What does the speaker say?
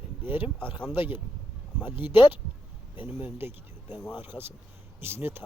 Ben bir yerim arkamda geliyor. Ama lider benim önümde gidiyor. Ben onun arkasında izini.